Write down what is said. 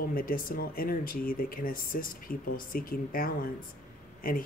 Medicinal energy that can assist people seeking balance and